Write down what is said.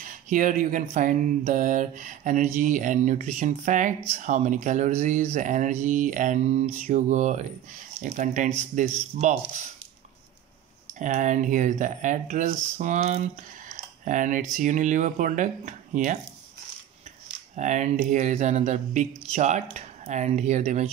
Here you can find the energy and nutrition facts, how many calories, energy and sugar it contains this box. And here is the address one, and it's Unilever product. Yeah. And here is another big chart, and here they mention.